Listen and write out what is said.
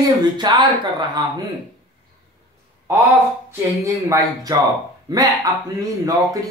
ये विचार कर रहा हूं, of changing my job, मैं अपनी नौकरी।